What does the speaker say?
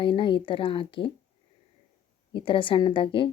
ಈ ಥರ ಹಾಕಿ, ಈ ಥರ ಸಣ್ಣದಾಗಿ.